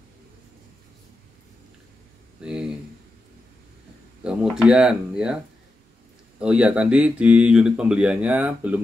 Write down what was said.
Nih. Kemudian ya. Oh iya, tadi di unit pembeliannya belum